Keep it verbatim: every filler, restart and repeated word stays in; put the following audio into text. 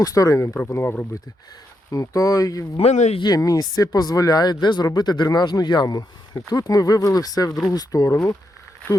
Сторон він пропонував робити. Ну, то й в мене є місце, дозволяє, де зробити дренажну яму. Тут ми вивели все в другу сторону. Тут.